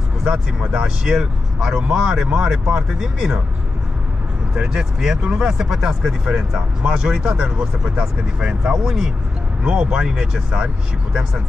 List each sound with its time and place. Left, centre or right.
0.2 s speech: centre
4.7 s speech: centre